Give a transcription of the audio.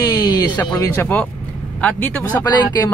Sa probinsya po. At dito po sa palengke,